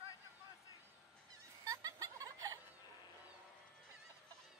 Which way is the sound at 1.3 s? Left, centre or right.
Right.